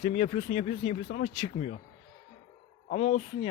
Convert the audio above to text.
İşlemi yapıyorsun, yapıyorsun, yapıyorsun ama çıkmıyor. Ama olsun.